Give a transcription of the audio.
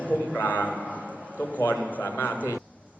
คุ้มกลาง ทุกคนสามารถที่